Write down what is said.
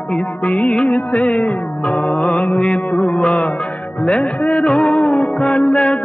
किसी से मांगे दुआ लहरों का।